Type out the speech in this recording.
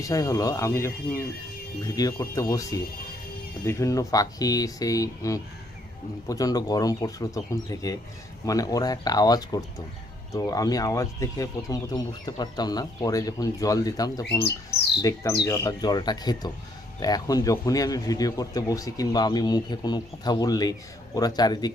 বিষয় হলো, আমি যখন ভিডিও করতে বসি, বিভিন্ন পাখি সেই প্রচণ্ড গরম পড়ছিল তখন থেকে, মানে ওরা একটা আওয়াজ করতো। তো আমি আওয়াজ দেখে প্রথম প্রথম বুঝতে পারতাম না, পরে যখন জল দিতাম তখন দেখতাম যে ওরা জলটা খেত। তো এখন যখনই আমি ভিডিও করতে বসি কিংবা আমি মুখে কোনো কথা বললেই ওরা চারিদিক।